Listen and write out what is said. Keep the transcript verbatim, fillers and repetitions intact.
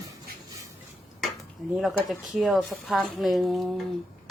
อันนี้เราก็จะเคี่ยวสักพักหนึ่ง